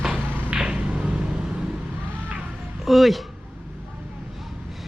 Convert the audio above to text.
Uy!